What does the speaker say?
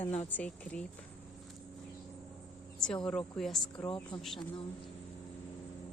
На оцей кріп. Цього року я з кропом, шановні.